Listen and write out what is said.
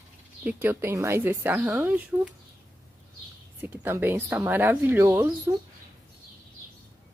E aqui eu tenho mais esse arranjo. Esse aqui também está maravilhoso.